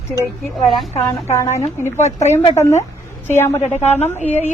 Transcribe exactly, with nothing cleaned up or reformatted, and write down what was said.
ലേക്ക് വരാൻ കാണ- കാണാനും ഇനിയിപ്പോ എത്രയും പെട്ടെന്ന് ചെയ്യാൻ പറ്റട്ടെ. കാരണം ഈ ഈ.